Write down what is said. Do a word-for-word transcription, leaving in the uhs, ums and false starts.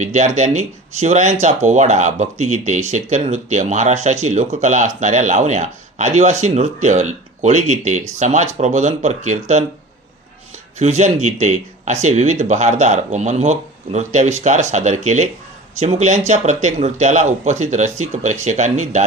विद्यार्थ्यांनी शिवरायांचा पोवाडा, भक्तिगीते, शेतकरी नृत्य, महाराष्ट्राची लोककला असणाऱ्या लावण्या, आदिवासी नृत्य, कोळीगीते, समाज प्रबोधनपर कीर्तन, फ्युजन गीते असे विविध बहारदार व मनमोहक नृत्याविष्कार सादर केले. चिमुकल्यांच्या प्रत्येक नृत्याला उपस्थित रसिक प्रेक्षकांनी दाद.